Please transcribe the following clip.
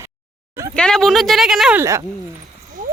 কেন বুনুর জন্য কেন হলো?